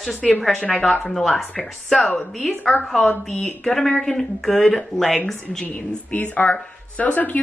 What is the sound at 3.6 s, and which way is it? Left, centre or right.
Speech, centre.